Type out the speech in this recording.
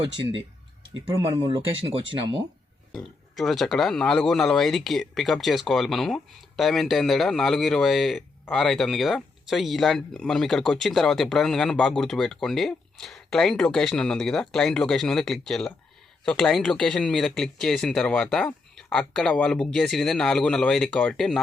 వచ్చింది. ఇప్పుడు మనము లొకేషన్కి వచ్చినాము. చూడొచ్చు, అక్కడ 4:45కి పికప్ చేసుకోవాలి మనము. టైం ఎంత అయింది? 4:26 అవుతుంది కదా. సో ఇలాంటి మనం ఇక్కడికి వచ్చిన తర్వాత ఎప్పుడైనా కానీ బాగా గుర్తుపెట్టుకోండి, క్లయింట్ లొకేషన్ అని ఉంది కదా, క్లయింట్ లొకేషన్ మీద క్లిక్ చేయాలి. So client location మీద క్లిక్ చేసిన తర్వాత అక్కడ వాళ్ళు బుక్ చేసింది 4:45 కాబట్టి.